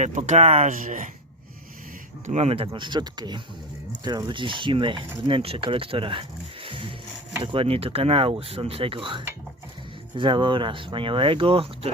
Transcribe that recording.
Pokażę. Tu mamy taką szczotkę, którą wyczyścimy wnętrze kolektora. Dokładnie to kanału ssącego zawora wspaniałego, który